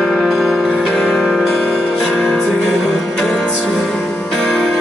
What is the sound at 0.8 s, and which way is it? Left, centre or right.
Music, centre.